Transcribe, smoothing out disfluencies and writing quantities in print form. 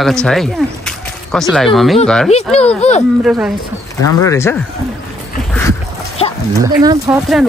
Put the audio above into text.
स्वागत छ है। कस्तो लाग्यो मम्मी घर? राम्रो रहेछ। राम्रो रहेछ।